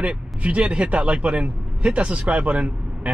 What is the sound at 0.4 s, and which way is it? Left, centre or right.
A man's voice, right.